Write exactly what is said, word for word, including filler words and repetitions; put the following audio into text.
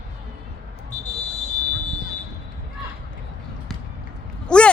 우예!